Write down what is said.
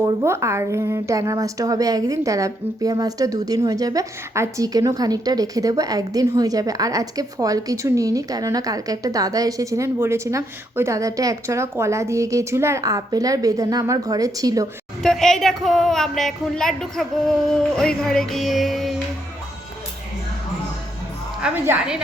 করবো। আর ট্যাংরা মাছটা হবে একদিন, তেলাপিয়া মাছটা দুদিন হয়ে যাবে, আর চিকেনও খানিকটা রেখে দেবো, একদিন হয়ে যাবে। আর আজকে ফল কিছু নিইনি, কেননা কালকে একটা দাদা এসেছিলেন, বলেছিলাম ওই দাদাটা এক ছড়া কলা দিয়ে গিয়েছিলো, আর আপেল আর বেদানা আমার ঘরে ছিল। তো এই দেখো আমরা এখন লাড্ডু খাবো ওই ঘরে গিয়ে। আমি জানি না।